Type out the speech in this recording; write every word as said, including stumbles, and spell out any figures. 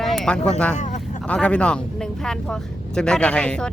พันคนนะเอาครับพี่น้อง หนึ่งพันพอ จังไดก็ให้ พอได้ไลฟ์สด